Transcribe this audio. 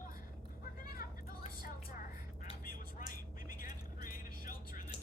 We're gonna have to build a shelter. Raffy was right. We began to create a shelter in the